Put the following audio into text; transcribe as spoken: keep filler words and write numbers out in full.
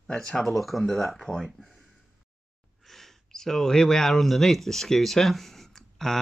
Let's have a look under that point. So here we are underneath the scooter.